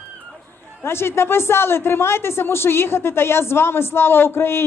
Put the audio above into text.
Значить, написали: тримайтеся, мушу їхати, та я з вами, слава Україні!